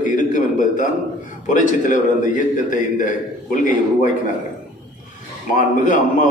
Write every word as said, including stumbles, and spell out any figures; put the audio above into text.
இருக்கும் என்பதுதான் புரட்சித் தலைவர் அந்த இயக்கத்தை, இந்த கொள்கையை உருவாக்கினார்கள். மாண்புமிகு அம்மா.